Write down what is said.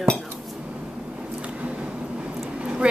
Don't know.